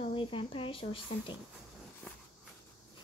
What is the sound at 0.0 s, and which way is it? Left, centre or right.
Speech, left.